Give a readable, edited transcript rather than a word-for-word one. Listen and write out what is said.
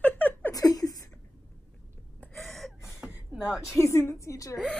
Not chasing the teacher.